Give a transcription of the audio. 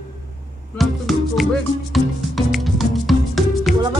Wala tubig. Wala pa.